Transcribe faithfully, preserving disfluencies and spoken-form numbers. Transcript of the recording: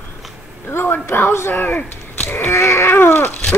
Lord Bowser!